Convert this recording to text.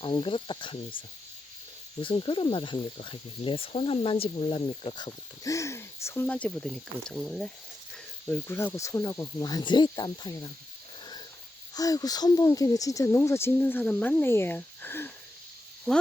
안 그렇다 하면서 무슨 그런 말을 합니까? 하기 내 손 한 만지볼랍니까? 하고 손 만지보더니 깜짝 놀래. 얼굴하고 손하고 완전히 딴판이라고. 아이고, 손 본 게는 진짜 농사 짓는 사람 맞네 얘. 와.